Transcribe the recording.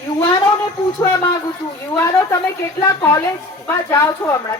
યુવાનોને પૂછવા માંગુ છું, યુવાનો, તમે કેટલા કોલેજમાં જાઓ છો હમણાં?